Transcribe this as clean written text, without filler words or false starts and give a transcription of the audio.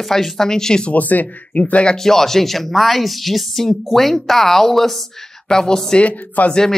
Faz justamente isso. Você entrega aqui, ó, gente, é mais de 50 aulas para você fazer.